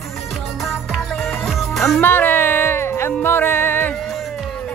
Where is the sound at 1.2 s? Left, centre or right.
Centre.